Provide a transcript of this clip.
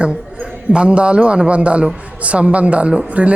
బంధాలు, అనుబంధాలు, సంబంధాలు.